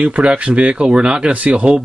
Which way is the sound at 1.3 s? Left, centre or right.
Right.